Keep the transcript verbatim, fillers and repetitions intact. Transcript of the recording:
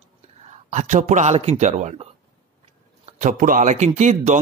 ఆ చప్పుడు ఆలకించారు వాళ్ళు. చప్పుడు ఆలకించి దొంగ.